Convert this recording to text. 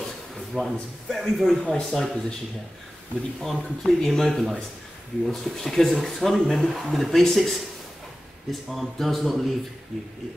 Right in this very, very high side position here, with the arm completely immobilized. If you want to switch to Kesa Gatame, remember the basics, this arm does not leave you. It